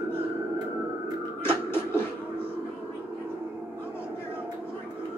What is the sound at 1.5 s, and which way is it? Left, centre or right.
Music, left.